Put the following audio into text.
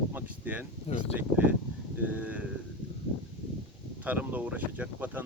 Yapmak isteyen, istekli, tarımla uğraşacak vatan.